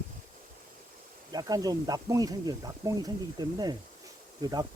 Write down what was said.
약간 좀 낙봉이 생겨요. 낙봉이 생기기 때문에 그